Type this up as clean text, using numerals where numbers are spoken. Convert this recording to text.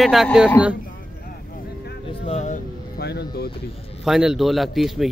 Rate आखने उसना? इसका फाइनल 2.30। फाइनल 2 लाख 30 में।